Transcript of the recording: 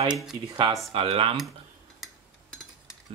It has a lamp.